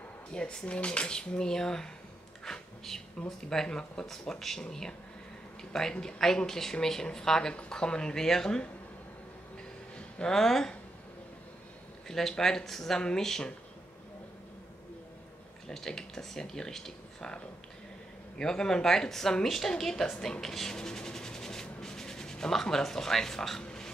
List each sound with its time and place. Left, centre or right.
0.3 s speech: centre
2.4 s a sound: centre
3.3 s speech: centre
9.9 s a sound: left
10.3 s speech: centre
12.1 s speech: centre
15.7 s speech: centre
18.4 s speech: centre
23.6 s a sound: centre